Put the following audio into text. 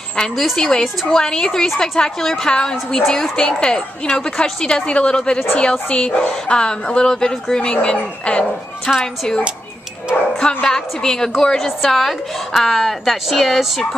And Lucy weighs 23 spectacular pounds. We do think that, you know, because she does need a little bit of TLC, a little bit of grooming and time to come back to being a gorgeous dog that she is.